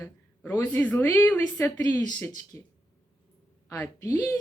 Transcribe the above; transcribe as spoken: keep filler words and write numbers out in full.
Розізлилися трішечки. А після.